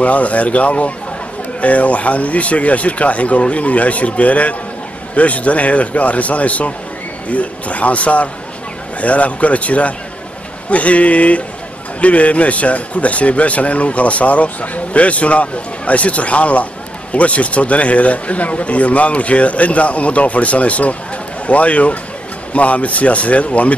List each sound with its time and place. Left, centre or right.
0.0 s a man's voice: left